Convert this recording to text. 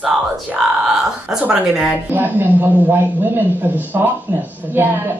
Soldier. Let's hope I don't get mad. Black men go to white women for the softness that they don't get.